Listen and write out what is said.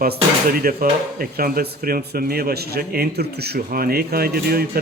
Bastığımızda bir defa ekranda sıfır yanıp sönmeye başlayacak. Enter tuşu haneyi kaydırıyor. Yukarı.